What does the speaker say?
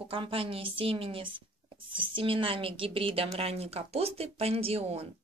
У компании Семенис с семенами гибридом ранней капусты Пандион.